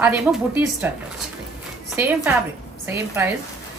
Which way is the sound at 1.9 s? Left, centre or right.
Centre.